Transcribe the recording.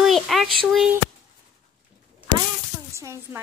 I actually changed my